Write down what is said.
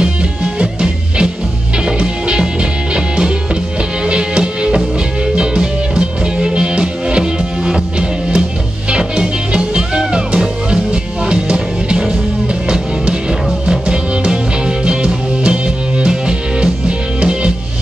(no speech)